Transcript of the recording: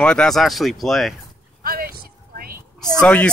What? That's actually play. Oh, she's playing? So you.